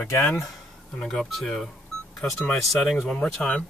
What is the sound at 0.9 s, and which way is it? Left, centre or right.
Speech, centre.